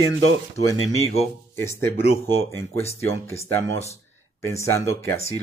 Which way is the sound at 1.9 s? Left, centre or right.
Left.